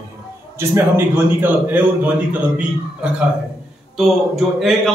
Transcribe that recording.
जिसमें हमने गांधी क्लब ए और गांधी क्लब बी रखा है। तो जो ए।